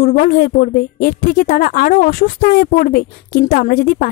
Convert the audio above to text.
দুর্বল হয়ে পড়বে, এর থেকে তারা আরও অসুস্থ হয়ে পড়বে। কিন্তু আমরা যদি